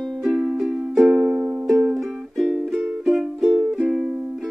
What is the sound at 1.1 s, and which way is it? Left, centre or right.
Music, right.